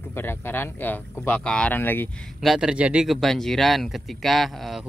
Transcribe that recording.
Kebakaran lagi, nggak terjadi kebanjiran ketika.